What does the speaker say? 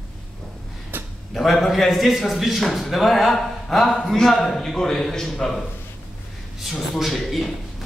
Давай, пока я здесь, развлечемся. Давай, а? А? Не надо. Егор, я не хочу, правда. Все, слушай, и...